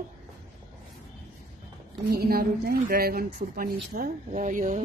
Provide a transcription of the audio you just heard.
अनि यिनीहरू चाहिँ ड्रागन फ्रुट पनि छ र यो।